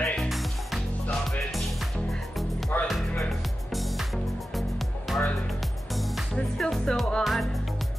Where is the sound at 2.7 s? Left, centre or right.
Left.